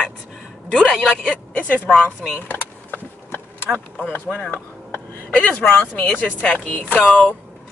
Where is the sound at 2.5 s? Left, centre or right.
Left.